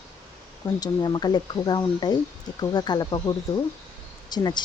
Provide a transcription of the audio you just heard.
కొంచెం ఎముకలు ఎక్కువగా ఉంటాయి, ఎక్కువగా కలపకూడదు. చిన్న.